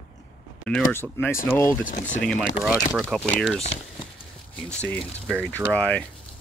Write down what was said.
Manure's nice and old. It's been sitting in my garage for a couple years. You can see it's very dry.